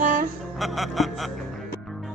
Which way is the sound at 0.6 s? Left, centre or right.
Centre.